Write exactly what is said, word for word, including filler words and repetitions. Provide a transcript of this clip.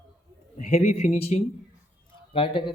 Heavy finishing গাড়িটাকে।